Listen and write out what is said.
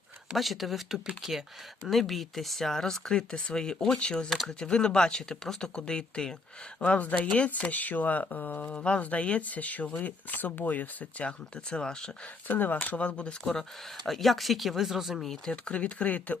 Бачите, ви в тупике. Не бійтеся розкрити свої очі, ось закриті. Ви не бачите просто, куди йти. Вам здається, що ви з собою все тягнете. Це ваше. Це не ваше. У вас буде скоро, як тільки ви зрозумієте, відкриєте.